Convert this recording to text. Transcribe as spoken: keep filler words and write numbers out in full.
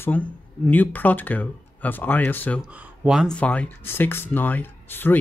New protocol of I S O one five six nine three.